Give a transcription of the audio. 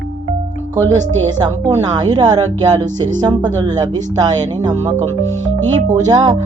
కొలుస్తే సంపూర్ణ ఆయురారోగ్యాలు, సిరి సంపదలు లభిస్తాయని నమ్మకం. ఈ పూజా